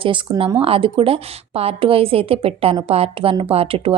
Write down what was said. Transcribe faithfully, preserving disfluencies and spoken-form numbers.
చేసుకున్నామో అది కూడా పార్ట్ వైజ్ అయితే పెట్టాను, part one, part two.